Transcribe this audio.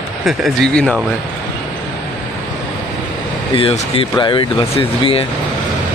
अजीब ही नाम है। ये उसकी प्राइवेट बसेस भी हैं।